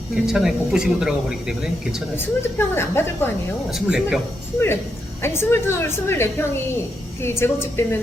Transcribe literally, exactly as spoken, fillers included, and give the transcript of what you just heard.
괜찮아요. 복도식으로 들어가 버리기 때문에 괜찮아요. 스물두 평은 안 받을 거 아니에요? 스물네 평. 스물네. 아니, 스물둘, 스물네 평이 그 재건축 되면.